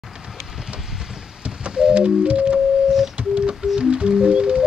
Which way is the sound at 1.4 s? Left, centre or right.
Right.